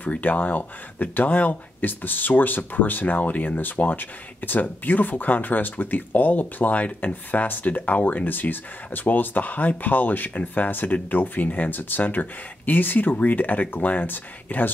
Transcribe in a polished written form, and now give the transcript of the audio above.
Dial. The dial is the source of personality in this watch. It's a beautiful contrast with the all applied and faceted hour indices, as well as the high polish and faceted Dauphine hands at center. Easy to read at a glance, it has